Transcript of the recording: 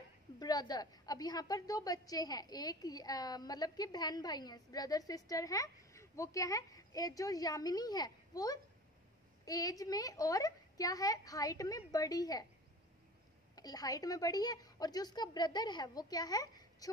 Brother. अब यहाँ पर दो बच्चे हैं, एक मतलब कि बहन भाई हैं, ब्रदर सिस्टर हैं। वो क्या है, जो यामिनी है वो एज में और क्या है, हाइट में बड़ी है, हाइट में बड़ी है, और जो उसका ब्रदर है वो क्या है,